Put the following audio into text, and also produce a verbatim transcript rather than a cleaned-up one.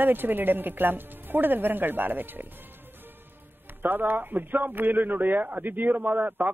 பாலவெற்றிவேலிடம் கேட்கலாம். கூடுதல் விவரங்கள் பாலவெற்றிவேல். தாதா, மிக்ஜாம் புயலினுடைய அதிதீவிரமான.